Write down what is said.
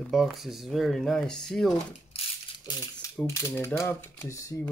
The box is very nice sealed. Let's open it up to see.